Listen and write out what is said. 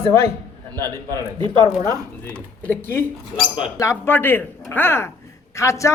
ভাই? না, ডিম পারে নাই। ডিম পারবো না। জি। এটা কি? লাভবার্ড। লাভবার্ডের, হ্যাঁ, খাঁচা।